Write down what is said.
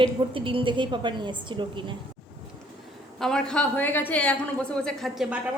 পেট ভর্তি ডিম দেখেই পাপা নিয়ে এসেছিলো কিনে। আমার খাওয়া হয়ে গেছে, এখনও বসে বসে খাচ্ছে। বাটা।